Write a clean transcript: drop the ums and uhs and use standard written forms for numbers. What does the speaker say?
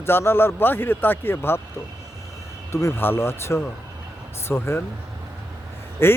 জানালার বাহিরে তাকিয়ে ভাবত, তুমি ভালো আছো সোহেল? এই।